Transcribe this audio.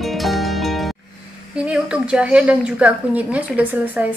Ini untuk jahe dan juga kunyitnya sudah selesai.